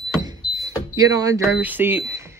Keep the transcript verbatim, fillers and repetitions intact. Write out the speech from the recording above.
Get on driver's seat.